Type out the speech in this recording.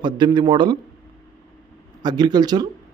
18 model, agriculture.